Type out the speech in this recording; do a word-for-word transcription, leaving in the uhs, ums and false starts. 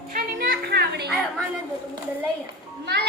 થાને ના આવડે. આયો માને તો તું લઈ લે. માલે.